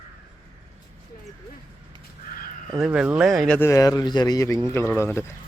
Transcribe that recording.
അത് വെള്ള, അതിനകത്ത് വേറൊരു ചെറിയ പിങ്ക് കളറോടെ വന്നിട്ട്.